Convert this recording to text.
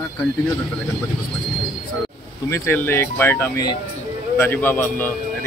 Continue करतले गणपती बसपाची. तुमीच येयल्ले एक बायट आमी राजीवबाब आहलो.